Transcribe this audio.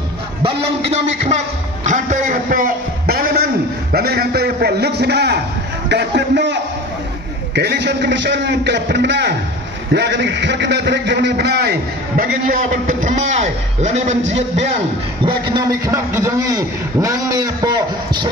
Ban long ki nongmihkhmat hangtei hapoh Parliament lane hangtei hapoh Lok Sabha ka la kut noh. Ka Election Commission ka la pynbna ïa kane ka 19 tarik jong une u bnai ba ngin ïoh ban pynthymmai lane ban jied biang ïa ki nongmihkhmat ki jong ngi nangne hapoh.